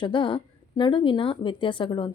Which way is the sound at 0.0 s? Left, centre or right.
Centre.